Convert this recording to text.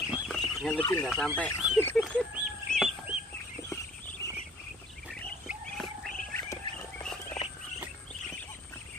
Yang kecil nggak sampai.